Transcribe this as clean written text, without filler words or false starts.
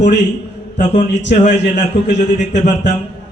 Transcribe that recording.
পড়ি তখন ইচ্ছে হয় যে লাক্ষুকে যদি দেখতে পারতাম।